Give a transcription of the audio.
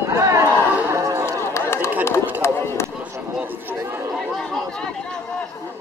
Kein Druck drauf.